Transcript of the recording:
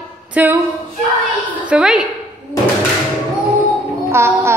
2, 3.